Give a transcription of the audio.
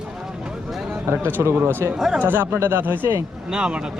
আর একটা ছোট গরু আছে। চাচা, আপনারটা দাঁত হয়েছে? না, আমার।